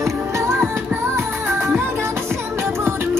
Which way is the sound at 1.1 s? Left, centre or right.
Right.